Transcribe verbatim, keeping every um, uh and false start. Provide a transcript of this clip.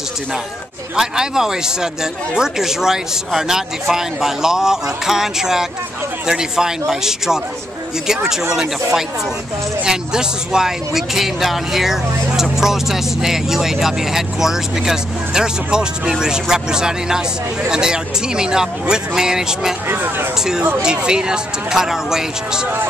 Is denied. I, I've always said that workers' rights are not defined by law or contract, they're defined by struggle. You get what you're willing to fight for. And this is why we came down here to protest today at U A W headquarters, because they're supposed to be re- representing us, and they are teaming up with management to defeat us, to cut our wages.